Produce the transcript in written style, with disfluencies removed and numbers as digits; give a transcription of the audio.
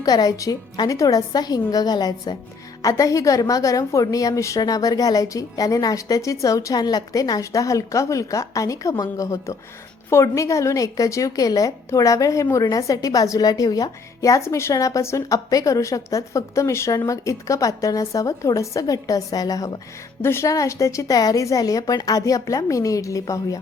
करायची आणि थोडासा हिंग घालायचा आहे. आता ही गरमागरम फोडणी या मिश्रणावर घालायची. याने नाश्त्याची चव छान लागते, नाश्ता हलका फुलका आणि खमंग होतो. फोडणी घालून एकजीव केलंय. थोडा वेळ हे मुरण्यासाठी बाजूला ठेवूया. याच मिश्रणापासून अप्पे करू शकतात, फक्त मिश्रण मग इतकं पातळ नसावं, थोडंसं घट्ट असायला हवं. दुसऱ्या नाश्त्याची तयारी झाली आहे, पण आधी आपला मिनी इडली पाहूया.